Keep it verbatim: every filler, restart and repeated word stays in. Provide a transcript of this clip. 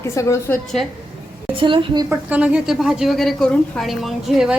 की सगळं स्वच्छ आहे. चला, मी पटकन घेते भाजी वगैरे करून आणि मग जेवाय.